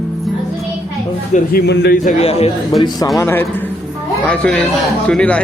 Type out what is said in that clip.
तर ही मंडळी सगळी आहेत, बरीच सामान आहेत. हाय सुनील, सुनील आहे.